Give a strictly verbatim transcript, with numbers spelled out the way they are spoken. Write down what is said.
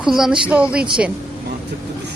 Kullanışlı olduğu için. Mantıklı.